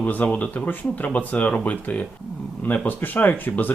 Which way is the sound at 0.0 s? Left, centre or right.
Left.